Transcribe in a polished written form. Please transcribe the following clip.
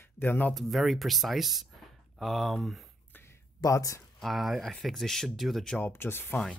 They're not very precise, but I think they should do the job just fine.